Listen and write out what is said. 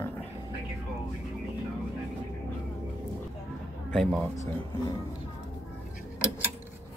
Paint marks. Yeah.